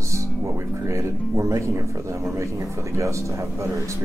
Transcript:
What we've created, we're making it for them, we're making it for the guests to have better experience.